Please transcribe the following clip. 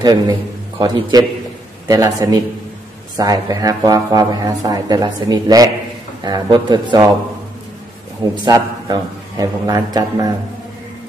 ທິງນີ້ ຂໍ້ທີ 7 ແຕ່ລະຊະນິດ ຊ້າຍໄປຫາຂວາ ຂວາໄປຫາຊ້າຍ ແຕ່ລະຊະນິດ ແລະ ບົດທົດສອບຮູບສັດເນາະ ໃຫ້ພວກຫຼານຈັດມາ.